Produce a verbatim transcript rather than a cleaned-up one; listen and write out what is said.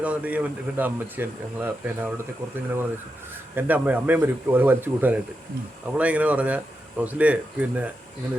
വന്നിട്ട് ഈ ഇവൻ- ഇവന്റെ അമ്മച്ചി ഞങ്ങളെ പിന്നെ അവിടുത്തെ കുറച്ച് ഇങ്ങനെ പറഞ്ഞു. എന്റെ അമ്മ അമ്മയും വരും ഓലെ വലിച്ചു കൂട്ടാനായിട്ട്. അവളെ ഇങ്ങനെ പറഞ്ഞ റോസിലേ പിന്നെ ഇങ്ങനെ.